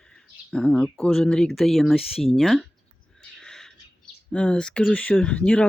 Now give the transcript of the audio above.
Кожен рік дає насіння. Скажу, що ні разу.